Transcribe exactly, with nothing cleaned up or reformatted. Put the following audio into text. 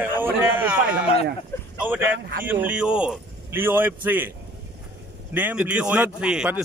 Over there, over there, team Leo, Leo F C. Name Leo It is not, F C. But.